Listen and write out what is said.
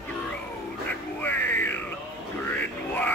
Groan and wail, grin.